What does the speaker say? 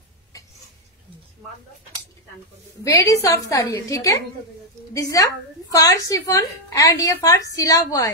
Very soft sari है, ठीक है। This is a fur chiffon and ये फर सिला हुआ है।